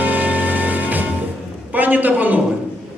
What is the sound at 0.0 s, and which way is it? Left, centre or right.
Music, right.